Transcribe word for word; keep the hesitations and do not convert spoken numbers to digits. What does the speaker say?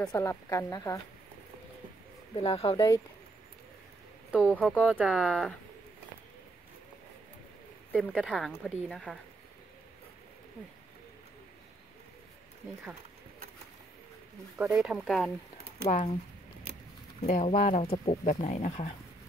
จะสลับกันนะคะ เวลาเขาได้ โตเขาก็จะ เต็มกระถางพอดีนะคะ นี่ค่ะ ก็ได้ทำการวาง แล้วว่าเราจะปลูกแบบไหนนะคะ